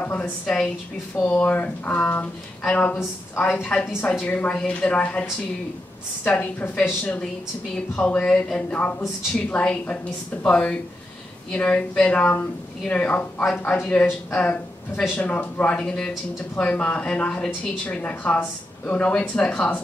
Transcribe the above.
Up on a stage before, and I had this idea in my head that I had to study professionally to be a poet, and I was too late, I'd missed the boat, you know, but you know, I did a professional writing and editing diploma, and I had a teacher in that class. When I went to that class,